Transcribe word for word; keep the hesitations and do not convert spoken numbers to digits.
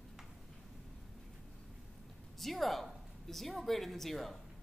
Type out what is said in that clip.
Zero. Is zero greater than zero?